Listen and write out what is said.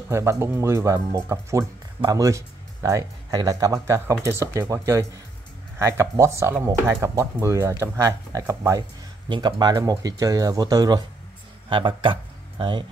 Hơi bát 40 và một cặp full 30. Đấy, hay là các bác không chơi sub thì có chơi hai cặp bot 6 là 1, hai cặp bot 10 120, hai cặp 7. Nhưng cặp 3 đến 1 thì chơi vô tư rồi. Hai ba cặp. Đấy.